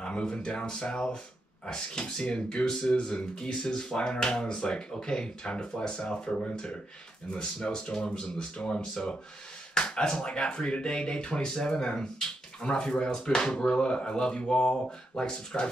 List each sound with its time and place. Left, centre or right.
0.0 s speech: left
2.2 s speech: left
2.8 s speech: left
9.8 s speech: left
12.5 s speech: left